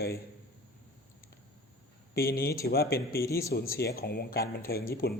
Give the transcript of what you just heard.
ย ปีนี้ถือว่าเป็นปีที่สูญเสียของวงการบันเทิงญี่ปุ่น